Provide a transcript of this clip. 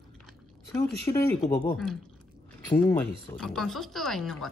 새우도 실해, 이거 봐봐. 응. 중국 맛이 있어. 어떤 소스가 있는 것 같아.